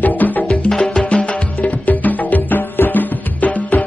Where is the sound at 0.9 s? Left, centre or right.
Left.